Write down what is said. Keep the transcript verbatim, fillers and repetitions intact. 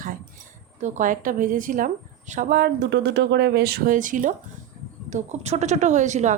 খায়। তো কয়েকটা ভেজেছিলাম, সবার দুটো দুটো করে বেশ হয়েছিল। তো খুব ছোট ছোট হয়েছিল।